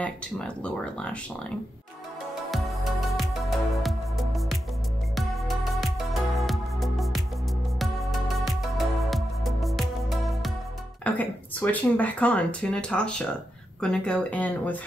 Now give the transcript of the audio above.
Back to my lower lash line. Okay, switching back on to Natasha. I'm gonna go in with